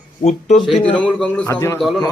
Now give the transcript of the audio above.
উত্তর সেই তৃণমূল কংগ্রেস নামক দল।